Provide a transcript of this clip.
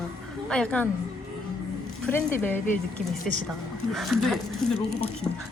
아, 약간 브랜디 멜빌 느낌 있으시다. 근데 로고 박힘.